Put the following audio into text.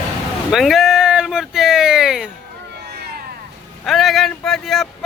मंगल मूर्ती, अरे गणपती.